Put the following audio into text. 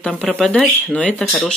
Там пропадать, но это хороший.